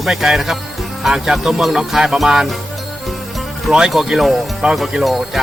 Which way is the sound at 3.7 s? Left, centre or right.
Centre.